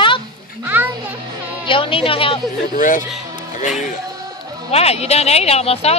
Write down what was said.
Help? You don't need no help. You want the rest? I can't eat it. Wow, you done ate almost all.